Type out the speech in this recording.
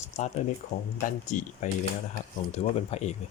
Starter Deck ของดันจิไปแล้วนะครับผมถือว่าเป็นพระเอกเลย